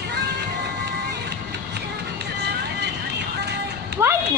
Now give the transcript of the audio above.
Why